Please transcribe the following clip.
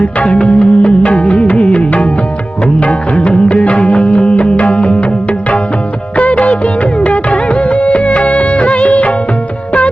கண்டேன் உன் கண்களில். கரைகின்ற கண்மை.